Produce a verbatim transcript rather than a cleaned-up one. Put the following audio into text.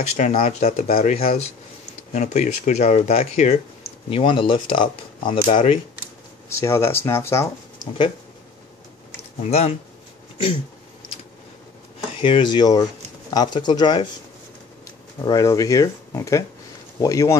Extra notch that the battery has. You're gonna put your screwdriver back here, and you want to lift up on the battery. See how that snaps out? Okay. And then here's your optical drive right over here. Okay. What you want